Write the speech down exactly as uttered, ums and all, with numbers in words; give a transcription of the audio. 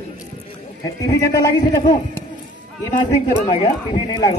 TV ଯେନ୍ଟା ଲାଗିছে ଦେଖୁন, Imagine କରୁন ଆଜ୍ଞା, TV ନାଇଁ ଲାଗ।